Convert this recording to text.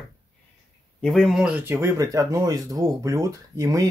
И вы можете выбрать одно из двух блюд, и мы